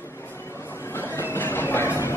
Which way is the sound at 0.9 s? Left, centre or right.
Left.